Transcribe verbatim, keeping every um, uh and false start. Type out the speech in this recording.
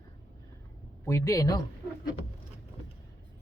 Pwede eh, no?